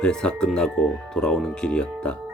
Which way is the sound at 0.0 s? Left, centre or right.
Centre.